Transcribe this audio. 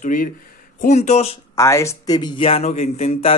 Destruir juntos a este villano que intenta